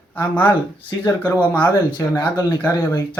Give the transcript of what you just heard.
આ માલ સીઝર કરવામાં આવેલ છે અને આગળની કાર્યવાહી.